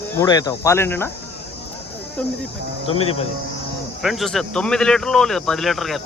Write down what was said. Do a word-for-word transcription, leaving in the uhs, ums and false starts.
మూడు అవుతావు. పాలు ఏంటన్నా? తొమ్మిది పది. తొమ్మిది పది. ఫ్రెండ్స్ చూస్తే తొమ్మిది లీటర్లు లేదా పది లీటర్లు.